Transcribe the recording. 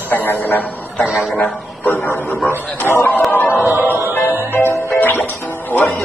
แต่งงานกันนะแต่งงานกันนะ แต่งงานกันนะ โอ้ย。